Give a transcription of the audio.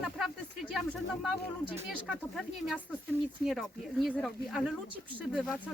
Naprawdę stwierdziłam, że no mało ludzi mieszka, to pewnie miasto z tym nic nie zrobi, ale ludzi przybywa.